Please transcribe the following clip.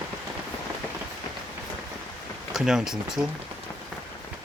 그냥 중투?